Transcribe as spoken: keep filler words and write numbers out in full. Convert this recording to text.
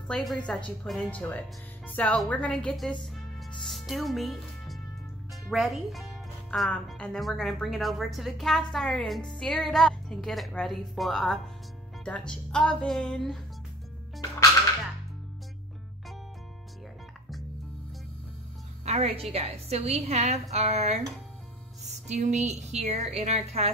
Flavors that you put into it. So we're gonna get this stew meat ready, um, and then we're gonna bring it over to the cast iron and sear it up and get it ready for our Dutch oven. Be right back. Be right back. All right, you guys, so we have our stew meat here in our cast